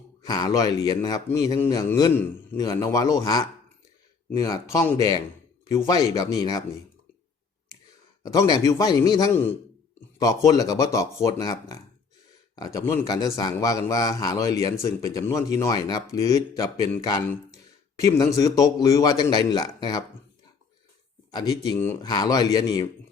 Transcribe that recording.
500เหรียญนะครับ มีทั้งเนื้อเงิน เนื้อนวโลหะ เนื้อทองแดงผิวไฟแบบนี้นะครับนี่ ทองแดงผิวไฟนี่มีทั้ง ตอกโคดแล้วก็บ่ตอกโคดนะครับ จำนวนการจัดสร้างว่ากันว่า500เหรียญซึ่งเป็นจำนวนที่น้อยนะครับ หรือจะเป็นการ พิมพ์หนังสือตกหรือว่าจังใดนี่แหละนะครับ อันที่จริง500เหรียญนี่